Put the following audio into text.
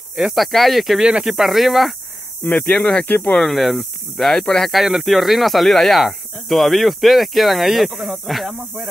Esta calle que viene aquí para arriba, metiéndose aquí ahí por esa calle del tío Rino a salir allá. Todavía ustedes quedan ahí. No, porque nosotros quedamos afuera.